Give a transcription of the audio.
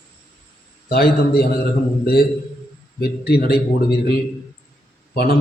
தாய் தந்தை அனுகிரகம் உண்டு. வெற்றி நடை போடுவீர்கள். பணம்.